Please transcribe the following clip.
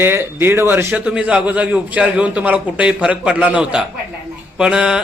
1.5 वर्ष तुम्ही जागोजागी उपचार घेऊन तुम्हाला कुठेही फरक पडला नव्हता. पडला नाही. पण.